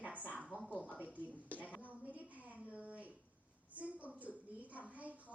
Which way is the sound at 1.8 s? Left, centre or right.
Right.